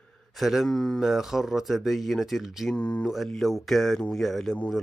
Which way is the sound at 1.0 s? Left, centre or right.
Centre.